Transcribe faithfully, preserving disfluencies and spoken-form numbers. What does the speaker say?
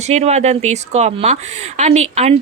ఆశీర్వాదం తీసుకో అమ్మా అని.